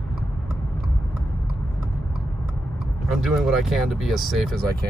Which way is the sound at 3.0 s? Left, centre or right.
Centre.